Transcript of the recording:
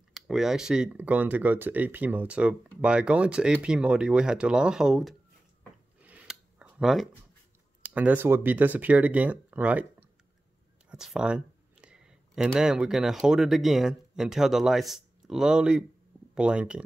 We're actually going to go to AP mode. So by going to AP mode, we have to long hold, right? And this will be disappeared again, right? That's fine. And then we're going to hold it again until the light's slowly blinking.